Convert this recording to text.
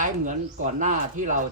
เหมือนก่อนหน้าที่เรา